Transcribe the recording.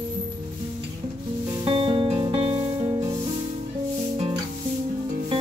(no speech)